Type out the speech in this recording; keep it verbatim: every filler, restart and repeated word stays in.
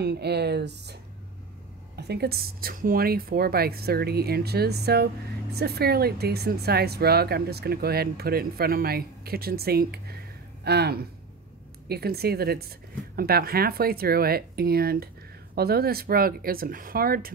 Is, I think it's twenty-four by thirty inches, so it's a fairly decent sized rug. I'm just gonna go ahead and put it in front of my kitchen sink. Um, you can see that it's about halfway through it, and although this rug isn't hard to